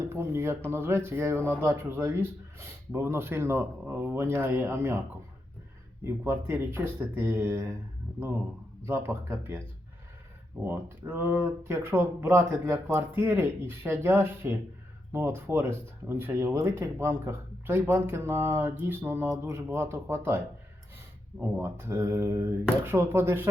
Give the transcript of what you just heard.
Не пам'ятаю, як воно зветься, я його на дачу завіз, бо воно сильно воняє аміаком. І в квартирі чистити, ну, запах капець. От. От якщо брати для квартири і щадящі, ну от Форест, він ще є в великих банках, цієї банки дійсно на дуже багато хватає. От. Якщо подешевше,